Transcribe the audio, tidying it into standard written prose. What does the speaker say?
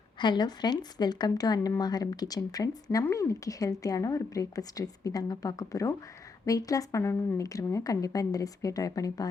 Hello friends, welcome to Annam Aharam kitchen. Friends, நம்ம இன்றைக்கி ஹெல்த்தியான ஒரு பிரேக்ஃபாஸ்ட் ரெசிபி தாங்க பார்க்க போகிறோம். வெயிட் லாஸ் பண்ணணும்னு நினைக்கிறவங்க கண்டிப்பாக இந்த ரெசிபியை ட்ரை பண்ணி பாருங்கள்.